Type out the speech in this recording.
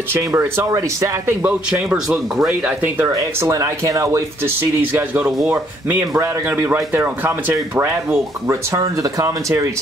Chamber. It's already stacked. I think both chambers look great. I think they're excellent. I cannot wait to see these guys go to war. Me and Brad are going to be right there on commentary. Brad will return to the commentary